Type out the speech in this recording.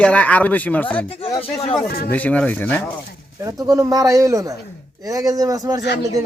আরো বেশি মারছেন? বেশি মারা হয়েছে না? এটা তো কোনো মারাই হইলো না। এর আগে যে মাছ মারছি আপনি।